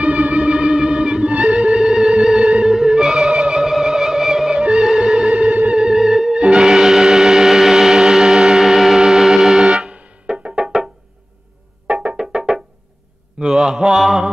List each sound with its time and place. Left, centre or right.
0.0 s music: right
5.8 s music: centre
9.8 s music: right
10.3 s music: centre
11.9 s music: right
12.2 s music: centre
13.5 s mantra: centre